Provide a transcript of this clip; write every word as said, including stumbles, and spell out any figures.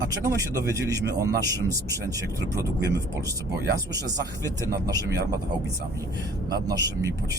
A czego my się dowiedzieliśmy o naszym sprzęcie, który produkujemy w Polsce? Bo ja słyszę zachwyty nad naszymi armatohaubicami, nad naszymi pociskami.